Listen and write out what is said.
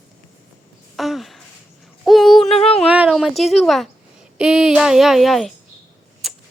အာအိုး2500တော့မှကျေးဇူးပါ။အေးရရရရ။